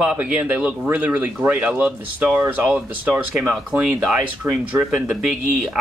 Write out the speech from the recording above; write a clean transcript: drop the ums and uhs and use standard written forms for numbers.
Pop again, they look really, really great. I love the stars. All of the stars came out clean. The ice cream dripping, the Big E.